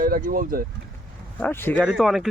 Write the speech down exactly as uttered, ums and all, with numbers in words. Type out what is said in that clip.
এটা কি বলছে? আর শিকারি তো অনেক।